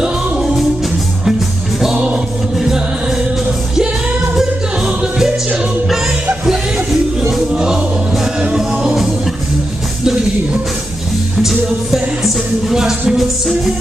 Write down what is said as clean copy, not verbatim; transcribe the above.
All night long. Yeah, we're gonna get your baby, you all night long. Look at here. Till Fats and Washboard.